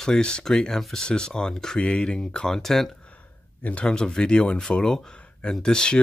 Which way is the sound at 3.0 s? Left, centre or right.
Left.